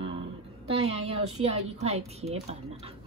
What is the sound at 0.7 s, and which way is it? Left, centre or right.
Speech, centre.